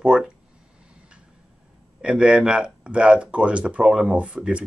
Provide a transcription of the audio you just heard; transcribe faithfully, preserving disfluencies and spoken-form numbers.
And then uh, that causes the problem of difficulty.